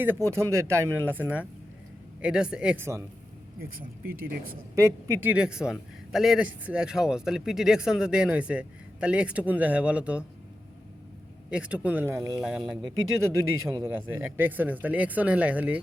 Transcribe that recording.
এই যে প্রথম যে টার্মিনাল আছে না, এটা হচ্ছে X1। X1, পিটির X1। পিটির X1। তাহলে এটা সহজ। তাহলে পিটির X1 যদি এন হয়েছে, তাহলে X2 কোন জায়গায় হয় বলো তো? X2 কোন লাগান লাগবে? পিটিও তো দুটি সংযোগ আছে, একটা X1, তাহলে X1 লাগে, তাহলে।